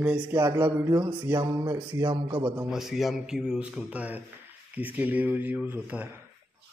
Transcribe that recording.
मैं इसके अगला वीडियो सियाम का बताऊंगा, सियाम की यूज़ होता है, किसके लिए यूज़ होता है।